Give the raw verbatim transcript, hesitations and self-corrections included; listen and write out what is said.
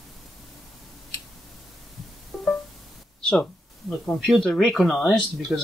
So the computer recognized, because